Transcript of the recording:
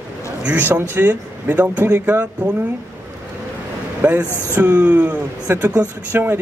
Du chantier, mais dans tous les cas, pour nous, cette construction, elle